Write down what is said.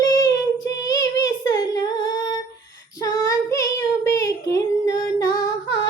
ಜೀವಿಸಲು ಶಾಂತಿಯು ಬೇಕೆಂದು ನಾ.